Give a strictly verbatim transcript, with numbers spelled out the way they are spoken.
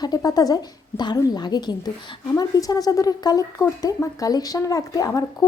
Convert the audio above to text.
খাটে পাতা যায়, দারুণ লাগে কিন্তু। আমার বিছানা চাদরের কালেক্ট করতে বা কালেকশান রাখতে আমার খুব।